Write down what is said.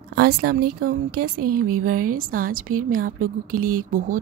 अस्सलाम वालेकुम, कैसे हैं व्यूअर्स। आज फिर मैं आप लोगों के लिए एक बहुत